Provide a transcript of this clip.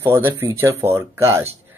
For the future forecast.